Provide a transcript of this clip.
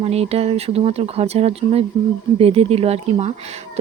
মানে এটা শুধুমাত্র ঘর ঝাড়ার জন্যই বেঁধে দিল আর কি মা। তো।